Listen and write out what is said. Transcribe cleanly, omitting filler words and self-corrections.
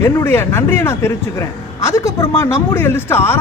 என்னுடைய நன்றியை நான் தெரிவிச்சுக்கிறேன். அதுக்கப்புறமா நம்முடைய லிஸ்ட்.